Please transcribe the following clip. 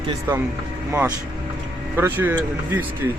Якийсь там маш. Коротше, львівський.